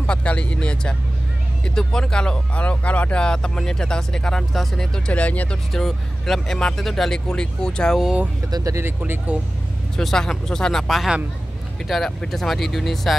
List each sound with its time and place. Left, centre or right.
0.0 s speech: centre
5.7 s speech: centre
8.5 s speech: right
8.7 s speech: right
9.9 s speech: centre